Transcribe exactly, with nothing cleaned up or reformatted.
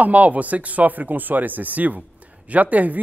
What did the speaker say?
Normal você que sofre com suor excessivo já ter visto.